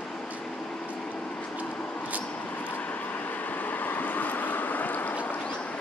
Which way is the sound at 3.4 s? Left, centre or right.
Left.